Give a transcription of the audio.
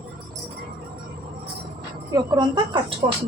ఈ ఒక్కరంతా ఖర్చు కోసం.